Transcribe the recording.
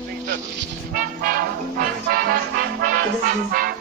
Подожди.